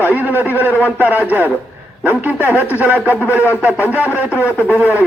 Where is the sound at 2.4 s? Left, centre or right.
Left.